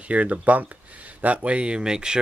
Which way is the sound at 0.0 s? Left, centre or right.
Right.